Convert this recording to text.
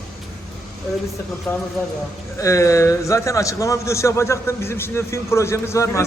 Öyle bir sıkıntılarımız var ya. Zaten açıklama videosu yapacaktım. Bizim şimdi film projemiz var.